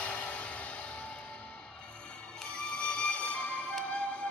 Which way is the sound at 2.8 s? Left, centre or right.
Left.